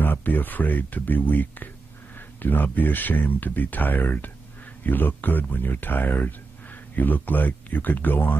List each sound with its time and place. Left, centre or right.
0.0 s speech: left